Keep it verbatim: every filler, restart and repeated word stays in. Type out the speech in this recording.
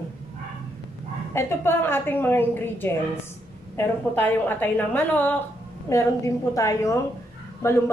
Ito po ang ating mga ingredients. Meron po tayong atay ng manok, meron din po tayong balumba.